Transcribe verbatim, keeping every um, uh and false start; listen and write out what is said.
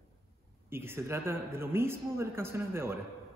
Y que se trata de lo mismo de las canciones de ahora.